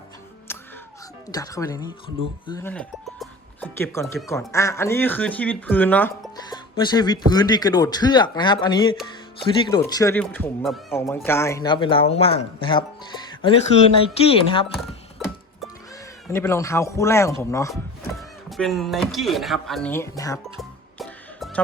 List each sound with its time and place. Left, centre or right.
1.3 s speech: centre
14.2 s speech: centre
15.2 s music: centre
16.3 s speech: centre
20.6 s music: centre